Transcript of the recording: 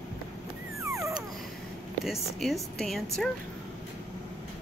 This is Dancer.